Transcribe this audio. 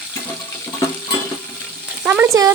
നമ്മൾ ചേർത്ത്